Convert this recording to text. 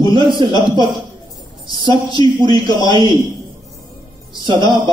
हुनर से लथपथ सच्ची पूरी कमाई, सदा।